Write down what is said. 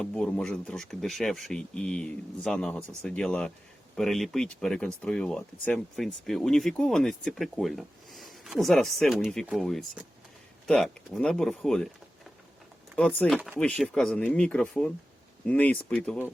Набор може трошки дешевший і заново це все діло переліпить, переконструювати. Це, в принципі, уніфікованість, це прикольно. Ну, зараз все уніфіковується. Так, в набор входить оцей вище вказаний мікрофон, не іспитував.